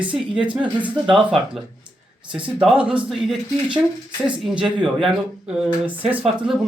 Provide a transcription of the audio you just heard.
Sesi iletme hızı da daha farklı. Sesi daha hızlı ilettiği için ses inceliyor. Yani ses farklılığı.